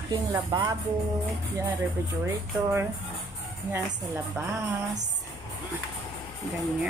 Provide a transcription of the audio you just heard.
Aking lababo, yan, refrigerator, yan sa labas. Ganyan.